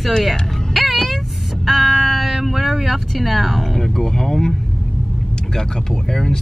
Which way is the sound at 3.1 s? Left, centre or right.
Centre.